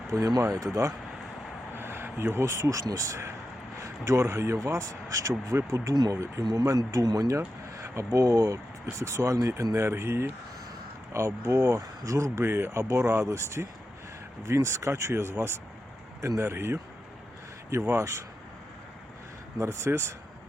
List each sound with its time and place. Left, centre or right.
0.1 s speech: right
1.7 s a sound: right
2.8 s speech: right
6.4 s speech: right
8.2 s speech: right
9.0 s speech: right
19.5 s speech: right